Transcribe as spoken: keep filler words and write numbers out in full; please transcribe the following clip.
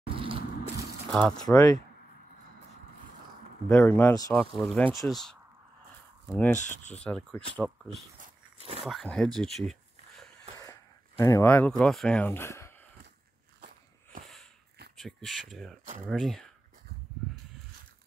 Part three, Berry Motorcycle Adventures. And this, just had a quick stop because fucking head's itchy. Anyway, look what I found. Check this shit out. You ready?